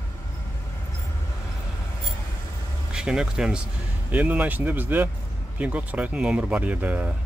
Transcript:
Кішкене күтеміз. Енді мына ішінде бізде пин-код сұрайтын номер бар еді.